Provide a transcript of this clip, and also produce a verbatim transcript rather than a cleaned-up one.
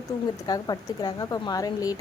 தூங்குறதுக்காக படுத்துக்கிறாங்க. அப்போ மாறன் லேட்.